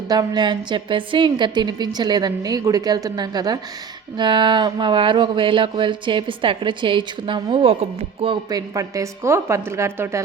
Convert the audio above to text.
చూద్దాంలే అని చెప్పేసి ఇంకా తినిపించలేదండి. గుడికి వెళ్తున్నాం కదా, ఇంకా మా వారు ఒకవేళ చేపిస్తే అక్కడే చేయించుకుందాము, ఒక బుక్ ఒక పెన్ పట్టేసుకో పంతులు గారితో.